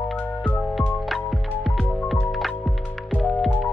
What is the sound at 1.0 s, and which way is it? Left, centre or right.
Music, centre.